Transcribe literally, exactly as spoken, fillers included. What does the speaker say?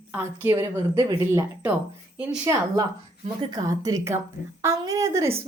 ആക്കിയവരെ വെറുതെ വിടില്ല കേട്ടോ. ഇൻഷാ അള്ളാ, നമുക്ക് കാത്തിരിക്കാം. അങ്ങനെ അത്.